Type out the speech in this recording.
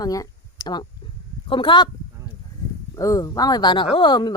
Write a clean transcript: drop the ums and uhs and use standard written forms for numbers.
เงี้ย ระวัง ขอบคุณครับ วางไว้บ้านเนาะ มี